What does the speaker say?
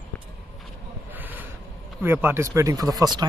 We are participating for the first time.